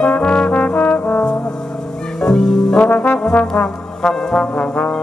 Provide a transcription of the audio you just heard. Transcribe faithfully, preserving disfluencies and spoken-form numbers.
(no speech)